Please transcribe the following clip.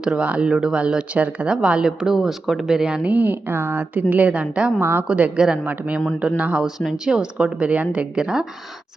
అల్లుడు వాళ్ళు వచ్చారు కదా, వాళ్ళు ఎప్పుడు హొస్కోట బిర్యానీ తినలేదంట. మాకు దగ్గర అనమాట, మేము ఉంటున్న హౌస్ నుంచి హొస్కోట బిర్యానీ దగ్గర.